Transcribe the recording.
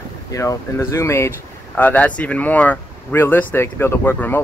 You know, in the Zoom age, that's even more realistic to be able to work remotely.